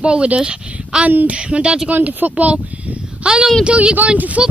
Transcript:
With us, and my dad's going to football. How long until you're going to football?